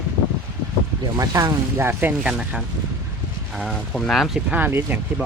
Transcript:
เดี๋ยวมาชั่งยาเส้นกันนะครับ ผมน้ำ15 ลิตรอย่างที่บ